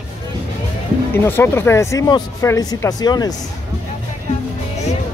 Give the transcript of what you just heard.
Y nosotros te decimos felicitaciones.